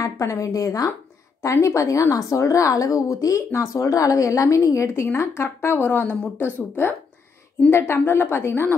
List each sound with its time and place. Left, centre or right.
0.0 s a woman's voice: left
1.4 s a woman's voice: left
5.8 s speech: left
7.7 s a woman's voice: left